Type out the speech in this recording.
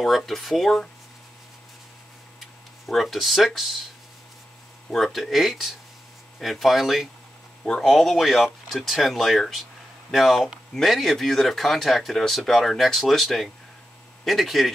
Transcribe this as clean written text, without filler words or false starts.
We're up to 4, we're up to 6, we're up to 8, and finally, we're all the way up to 10 layers. Now, many of you that have contacted us about our next listing indicated